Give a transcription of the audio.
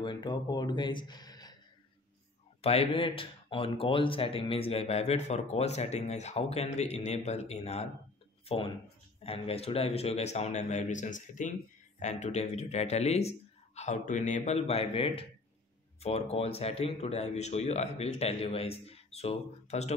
Going to talk about guys vibrate on call setting means guys vibrate for call setting guys, how can we enable in our phone. And guys, today I will show you guys sound and vibration setting, and today video title is how to enable vibrate for call setting. Today I will show you, I will tell you guys. So first of